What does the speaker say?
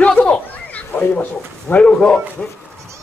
では殿、参りましょう。参ろうか。